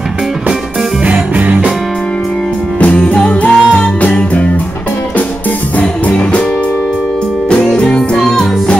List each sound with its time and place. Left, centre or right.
1.0 s music: right
2.8 s music: left
5.8 s music: left
7.4 s music: centre
8.2 s music: centre